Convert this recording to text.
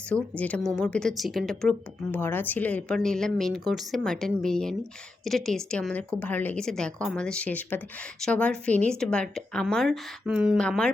Soup, যেটা মোমোর ভেতর চিকেনটা পুরো ভরা ছিল। এরপর নিলাম মেন কোর্সে মাটন বিরিয়ানি, যেটা টেস্টি, আমাদের খুব ভালো লেগেছে। দেখো আমাদের শেষ পাতে সবার ফিনিশড, বাট আমার।